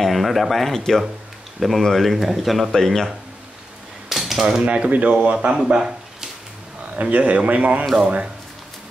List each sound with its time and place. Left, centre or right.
0.0 s speech: centre
2.7 s speech: centre
4.1 s cutlery: centre
4.6 s speech: right
5.7 s a sound: centre
7.0 s speech: right